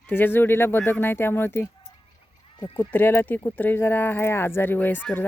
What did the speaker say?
तिच्या जोडीला बदक नाही, त्यामुळे ती त्या कुत्र्याला, ती कुत्रे जरा आहे आजारी, वयस्कर.